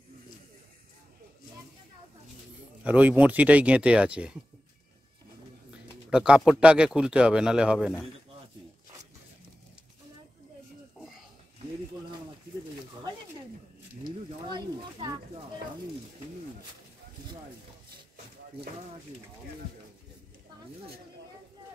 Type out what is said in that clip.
আর ওই মূর্তিটাই গেঁথে আছে। ওটা কাপড়টা আগে খুলতে হবে, নাহলে হবে না।